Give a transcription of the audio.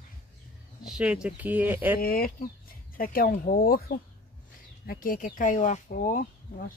Gente, aqui é... Isso aqui é um roxo. Aqui é que caiu a flor.